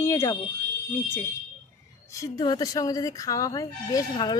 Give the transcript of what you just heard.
নিয়ে যাব নিচে, সিদ্ধ ভাতের সঙ্গে যদি খাওয়া হয় বেশ ভালো।